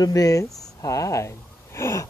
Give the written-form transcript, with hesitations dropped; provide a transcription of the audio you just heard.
Miss. Hi.